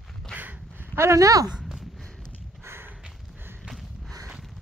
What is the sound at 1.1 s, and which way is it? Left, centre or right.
Speech, right.